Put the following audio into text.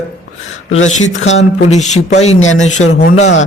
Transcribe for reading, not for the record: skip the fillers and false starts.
Rashid Khan, police शिपाई Dnyaneshwar Honda.